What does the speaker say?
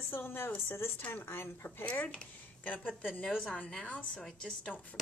This little nose. So this time I'm prepared. Gonna put the nose on now so I just don't forget.